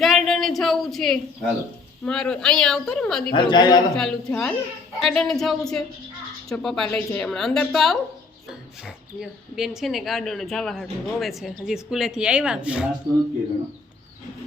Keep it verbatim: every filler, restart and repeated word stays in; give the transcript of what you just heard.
ગાર્ડને જવું છે. હાલો. મારો અહીંયા આવતો ને મારો દીકરો. હાલ જાય, હાલો. ચાલુ છે, હાલ ગાર્ડને જવું છે. જો પપ્પા લઈ જાય હમણાં. અંદર તો આવ. લ્યો, બેન છે ને ગાર્ડન જવા હાટુ રોવે છે, હજી સ્કૂલેથી આવ્યા. નાસ્તો નથી કર્યો.